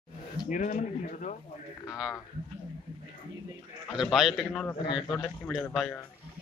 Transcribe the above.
ಹಾಂ, ಅದ್ರ ಬಾಯಿ ತೆಗೆದು ನೋಡ್ಬೇಕು, ಎಷ್ಟು ದೊಡ್ಡ ಮಾಡಿ ಅದ್ರ ಬಾಯ.